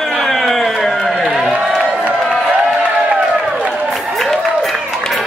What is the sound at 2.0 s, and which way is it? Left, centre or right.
Crowd, right.